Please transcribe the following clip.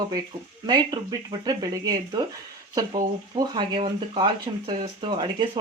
ಬೇಕು. ನೈಟ್ ರುಬ್ಬಿಟ್ಬಿಟ್ರೆ ಬೆಳಿಗ್ಗೆ ಎದ್ದು ಸ್ವಲ್ಪ ಉಪ್ಪು ಹಾಗೆ ಒಂದು ಕಾಲು ಚಮಚದಷ್ಟು ಅಡುಗೆ.